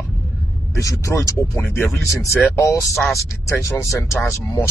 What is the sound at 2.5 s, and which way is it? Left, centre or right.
Speech, left.